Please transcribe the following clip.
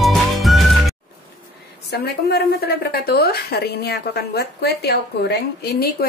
Assalamualaikum warahmatullahi wabarakatuh. Hari ini aku akan buat kue tiaw goreng. Ini kue